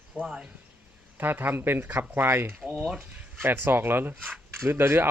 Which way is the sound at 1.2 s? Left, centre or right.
Right.